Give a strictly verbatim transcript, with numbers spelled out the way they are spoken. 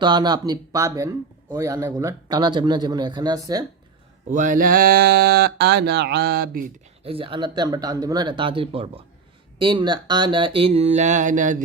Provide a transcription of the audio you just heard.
আনা আপনি পাবেন, ওই আনাগুলো টানা যাবে না। যেমন এখানে আছে ওয়ালা আনা আবিদ, এই যে আনাতে আমরা টান দেবো না, এটা তাড়াতাড়ি পড়বো। ইন আনা ইল্লা।